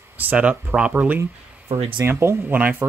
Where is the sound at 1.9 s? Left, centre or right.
Right.